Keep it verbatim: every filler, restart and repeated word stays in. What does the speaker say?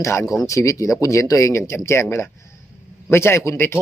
ฐานของชีวิตอยู่แล้วคุณเห็นตัวเองอย่างแจ่มแจ้งไหมล่ะ ไม่ใช่คุณไปโทษ